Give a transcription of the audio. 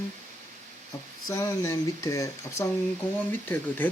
앞산에 밑에 앞산공원 밑에 그.